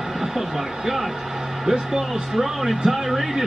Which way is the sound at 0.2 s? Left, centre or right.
Centre.